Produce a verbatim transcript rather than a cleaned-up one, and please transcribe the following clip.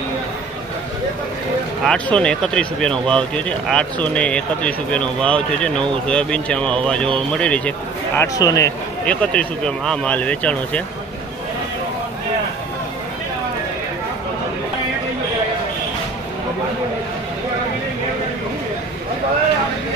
આઠસો ને એકત્રીસ રૂપિયાનો ભાવ થયો છે. આઠસો ને એકત્રીસ રૂપિયાનો ભાવ થયો છે. નવું સોયાબીન છે, આમાં હવા જોવા મળી રહી છે. આઠસો ને એકત્રીસ રૂપિયામાં આ માલ વેચાણો છે.